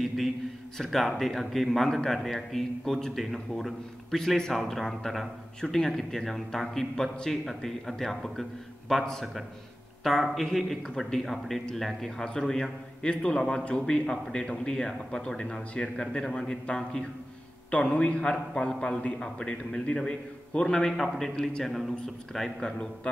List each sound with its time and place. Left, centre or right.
0.7 s a man's voice: centre
10.0 s a man's voice: centre